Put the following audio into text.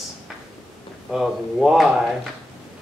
Of y.